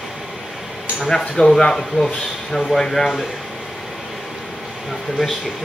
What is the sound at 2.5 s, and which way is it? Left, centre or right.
Speech, centre.